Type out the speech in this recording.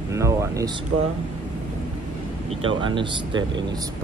No any spa without any state any spa.